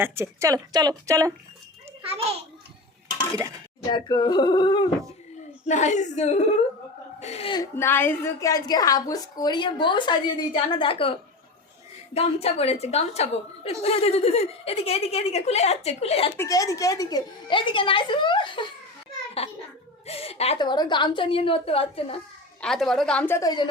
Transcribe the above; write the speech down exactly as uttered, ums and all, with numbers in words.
যাচ্ছে। চলো চলো চলো। দেখো নাইসু, নাইসুকে আজকে হাপুস করিয়ে বউ সাজিয়ে দিয়েছে। জানো, দেখো গামছা পড়েছে, গামছা বউ। এদিকে এদিকে এদিকে খুলে যাচ্ছে, খুলে যাচ্ছে, এদিকে এদিকে এদিকে নাইসু। এত বড় গামছা নিয়ে নড়তে পারছে না, এত বড় গামছা তো ওই জন্য।